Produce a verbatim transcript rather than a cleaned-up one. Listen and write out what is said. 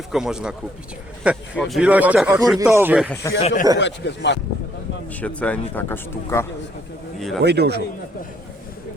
Piwko można kupić. W ilościach hurtowych. Się ceni taka sztuka. Ile? Oj, dużo.